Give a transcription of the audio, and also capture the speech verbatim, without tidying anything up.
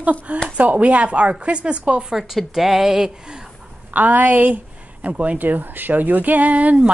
So we have our Christmas quote for today. I am going to show you again.